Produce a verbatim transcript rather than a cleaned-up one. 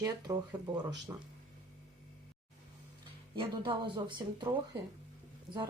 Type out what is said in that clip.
Ще трохи борошна. Я додала зовсім трохи. Зараз.